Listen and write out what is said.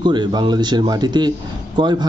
করে বাংলাদেশের মাটিতে কয় ভাগ?